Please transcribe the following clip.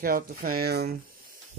Out the fam.